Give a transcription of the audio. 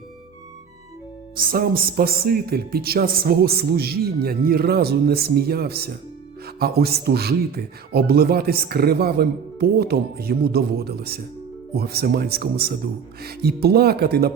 Сам Спаситель під час свого служіння ні разу не сміявся, а ось тужити, обливатись кривавим потом йому доводилося у Гефсиманському саду і плакати на